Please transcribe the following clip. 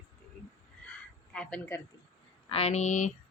काय पण करते. आणि.